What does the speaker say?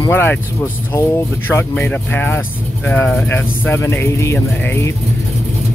What I was told, the truck made a pass at 780 in the eighth.